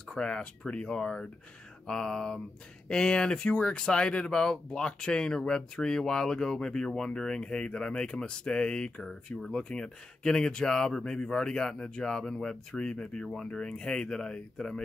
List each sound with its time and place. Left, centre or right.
0.1 s speech: centre